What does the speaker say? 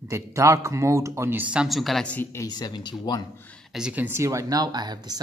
The dark mode on your Samsung Galaxy A71. As you can see right now, I have the